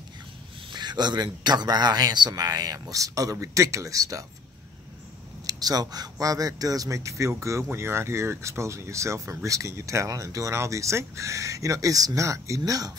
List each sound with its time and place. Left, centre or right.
0.7 s a man's voice: right
5.5 s a man's voice: right